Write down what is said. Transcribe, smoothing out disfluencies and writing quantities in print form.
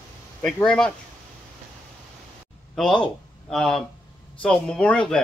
Thank you very much. Hello. So Memorial Day.